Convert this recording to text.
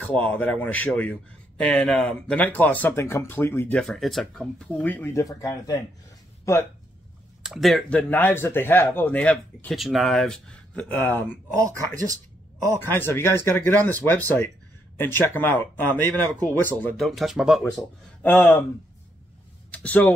Claw that I want to show you. And the Nightclaw is something completely different. It's a completely different kind of thing. But the knives that they have, oh, and they have kitchen knives, all kinds of stuff. You guys got to get on this website and check them out. They even have a cool whistle, the Don't Touch My Butt whistle. So